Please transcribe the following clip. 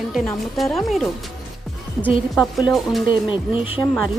అంటే నమ్ముతారా మీరు? జీడిపప్పులో ఉండే మెగ్నీషియం మరియు